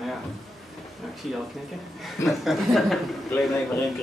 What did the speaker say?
Ja, ik zie je al knikken. Ik alleen maar één keer.